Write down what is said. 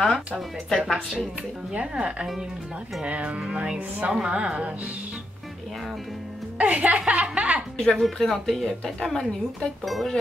Ça va peut-être marcher, tu sais. Yeah, and you love him like so much. Yeah. Je vais vous le présenter peut-être un moment donné ou peut-être pas.